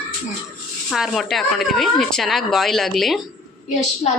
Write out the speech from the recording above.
ಆರು ಮೊಟ್ಟೆ ಹಾಕ್ಕೊಂಡಿದ್ದೀವಿ. ಇದು ಚೆನ್ನಾಗಿ ಬಾಯ್ಲ್ ಆಗಲಿ. ಎಷ್ಟು?